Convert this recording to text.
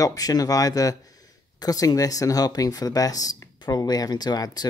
Option of either cutting this and hoping for the best, probably having to add to